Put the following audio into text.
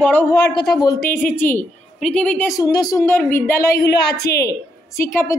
বড় হওয়ার কথা বলতে এসেছি। পৃথিবীতে সুন্দর সুন্দর বিদ্যালয়গুলো আছে, শিক্ষা।